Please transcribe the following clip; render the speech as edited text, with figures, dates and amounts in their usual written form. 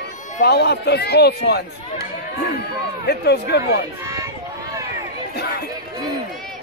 Fall off those close ones. Hit those good ones.